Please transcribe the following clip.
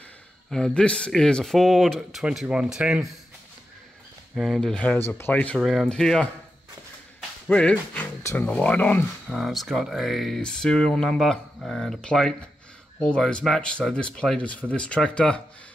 This is a Ford 2110, and it has a plate around here with, turn the light on, it's got a serial number and a plate. All those match, so this plate is for this tractor.